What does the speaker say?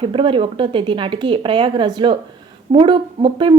ఫిబ్రవరి 1వ తేదీ నాటికి ప్రయాగరాజ్లో 33.